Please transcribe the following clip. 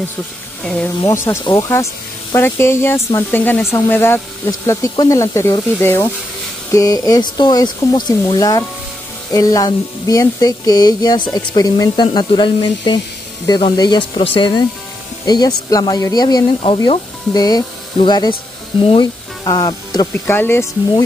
En sus hermosas hojas para que ellas mantengan esa humedad. Les platico en el anterior video que esto es como simular el ambiente que ellas experimentan naturalmente de donde ellas proceden. Ellas, la mayoría vienen, obvio, de lugares muy tropicales, muy